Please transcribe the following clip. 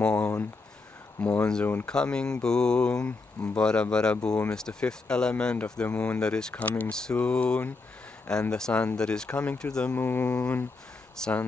Monsoon coming boom, bada bada boom is the fifth element of the moon that is coming soon, and the sun that is coming to the moon, sun.